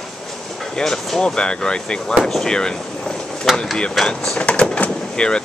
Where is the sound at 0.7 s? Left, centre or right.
Centre.